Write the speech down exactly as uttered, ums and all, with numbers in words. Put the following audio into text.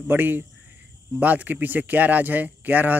बड़ी बात के पीछे क्या राज है, क्या रहा।